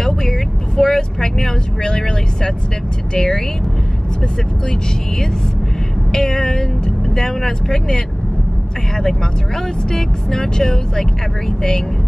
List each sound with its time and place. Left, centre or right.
0.0 s vehicle: centre
3.2 s speech: centre
6.1 s speech: centre
9.9 s speech: centre